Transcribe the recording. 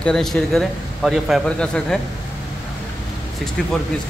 करें, शेयर करें। और ये फाइबर का सेट है 64 पीस।